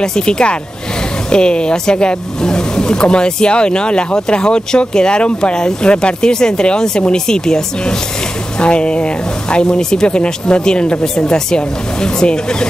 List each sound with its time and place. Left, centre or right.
0.0 s speech: centre